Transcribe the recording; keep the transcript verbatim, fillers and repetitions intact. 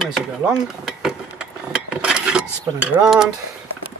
As you go along, spin it around.